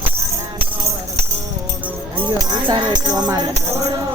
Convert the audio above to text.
કાનાનો વરઘોડો. ઉતારો એટલું અમારે.